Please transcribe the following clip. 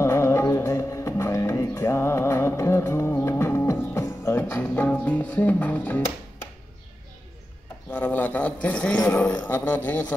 है, मैं क्या करूं, अजनबी से मुझे۔ دوبارہ ملاقات تھیسی۔ اپݨا ڈھیر۔